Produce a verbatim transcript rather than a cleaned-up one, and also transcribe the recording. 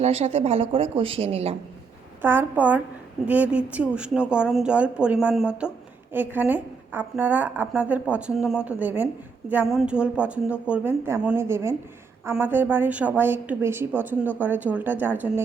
সাথে ভালো করে কষিয়ে নিলাম। তারপর দিয়ে দিচ্ছি উষ্ণ গরম জল পরিমাণ মতো। এখানে আপনারা আপনাদের পছন্দ মতো দেবেন, যেমন ঝোল পছন্দ করবেন তেমনই দেবেন। আমাদের বাড়ির সবাই একটু বেশি পছন্দ করে ঝোলটা, যার জন্য।